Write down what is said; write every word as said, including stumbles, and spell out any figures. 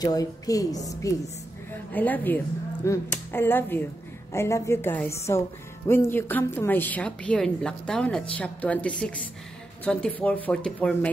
Joy, peace, peace. I love you. Mm, I love you. I love you guys. So when you come to my shop here in Blacktown at shop twenty-six twenty-four forty-four Main.